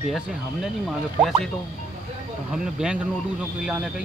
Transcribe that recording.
पैसे हमने नहीं मांगे, पैसे तो हमने बैंक नोटों के लाने कही।